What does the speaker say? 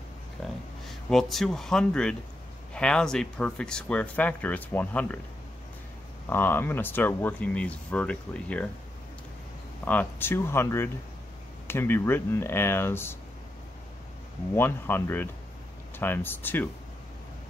Okay. Well, 200 has a perfect square factor. It's 100. I'm going to start working these vertically here. 200 can be written as 100 times 2.